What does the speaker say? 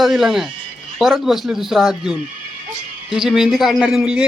दिला नाही, परत बसले दुसरा हात घेऊन. ती जी मेहंदी काढणारी मुलगी.